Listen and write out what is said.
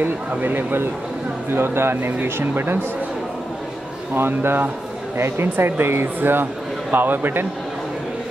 Available below the navigation buttons. On the right hand side there is a power button.